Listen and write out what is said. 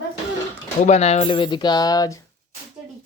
હું બનાવ્યો લે વેદિકા આજ? ખીચડી.